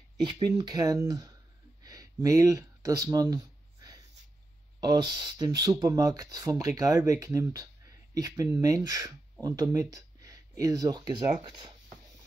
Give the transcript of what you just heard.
Ich bin kein Mehl, das man aus dem Supermarkt vom Regal wegnimmt. Ich bin Mensch und damit ist es auch gesagt.